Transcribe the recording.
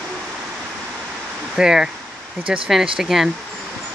There. They just finished again.